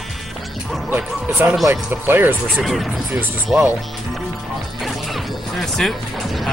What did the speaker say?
Like, it sounded like the players were super confused as well. Is there a suit?